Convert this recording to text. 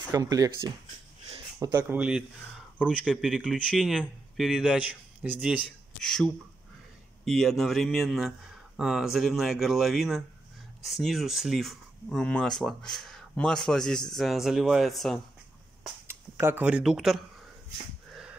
В комплекте. Вот так выглядит ручка переключения передач. Здесь щуп и одновременно заливная горловина. Снизу слив масла. Масло здесь заливается как в редуктор.